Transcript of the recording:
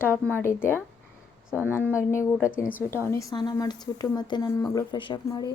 Stop ಮಾಡಿದ್ದೆ. So ನನ್ನ ಮಗನಿಗೆ ಊಟ ತಿನ್ನಿಸ್ಬಿಟ್ಟು, ಅವನಿಗೆ ಸ್ನಾನ ಮಾಡಿಸ್ಬಿಟ್ಟು, ಮತ್ತು ನನ್ನ ಮಗಳು ಫ್ರೆಶ್ ಅಪ್ ಮಾಡಿ.